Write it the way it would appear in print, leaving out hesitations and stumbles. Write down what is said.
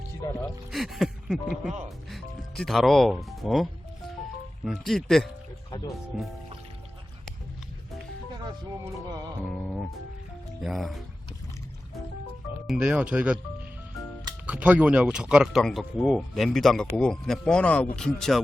찌 달어. 어? 응, 찌 있대. 가져왔어. 응. 야. 근데요, 저희가 급하게 오냐고 젓가락도 안 갖고 오고 냄비도 안 갖고 오고 그냥 뻔하고 김치하고.